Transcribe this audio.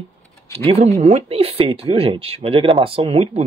Livro muito bem feito, viu, gente? Uma diagramação muito bonita.